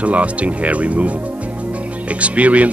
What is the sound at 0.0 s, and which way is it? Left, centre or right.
Speech, right.